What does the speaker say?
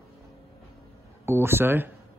Also.